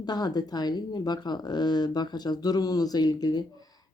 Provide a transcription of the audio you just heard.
Daha detaylı bakacağız. Durumunuza ilgili.